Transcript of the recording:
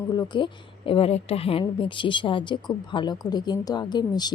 গুলোকে এবার একটা হ্যান্ড মিক্সির সাহায্যে খুব ভালো করে কিন্তু আগে মিশিয়ে।